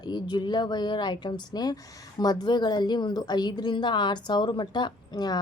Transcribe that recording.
ಈ ಜ್ಯುವೆಲ್ಲರಿ ಐಟಮ್ಸ್ನೇ ಮದುವೆಗಳಲ್ಲಿ ಒಂದು 5ರಿಂದ 6 ಸಾವಿರ ಮಟ್ಟ.